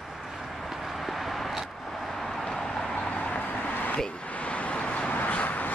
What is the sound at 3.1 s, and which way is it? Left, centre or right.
Vehicle, left.